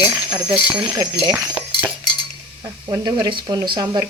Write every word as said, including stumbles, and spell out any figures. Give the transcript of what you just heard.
ಅರ್ಧ ಸ್ಪೂನ್ ಕಡಲೆ, ಒಂದೂವರೆ ಸ್ಪೂನು ಸಾಂಬಾರು.